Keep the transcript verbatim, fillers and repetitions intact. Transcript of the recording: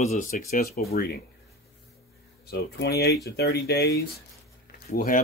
Was a successful breeding. So twenty-eight to thirty days, we'll have.